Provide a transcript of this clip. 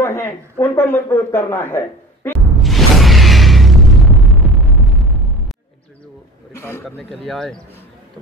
हैं उनको मजबूत करना है। इंटरव्यू रिकॉर्ड करने के लिए आए तो।